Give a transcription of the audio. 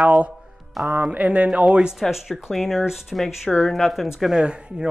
And then always test your cleaners to make sure nothing's gonna,